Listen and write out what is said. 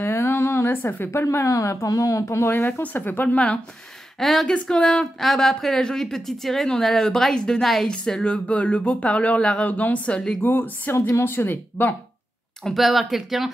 Non, non, là, ça fait pas le malin. Là. Pendant les vacances, ça fait pas le malin. Alors, qu'est-ce qu'on a? Ah bah après la jolie petite sirène, on a le Brice de Nice, le beau parleur, l'arrogance, l'ego surdimensionné. Bon, on peut avoir quelqu'un.